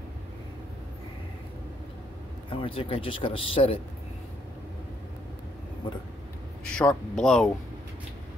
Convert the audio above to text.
Now I think I just got to set it with a sharp blow.